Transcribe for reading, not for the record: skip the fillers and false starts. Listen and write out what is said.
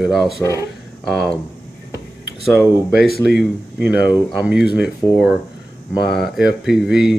Also. So basically, you know, I'm using it for my FPV.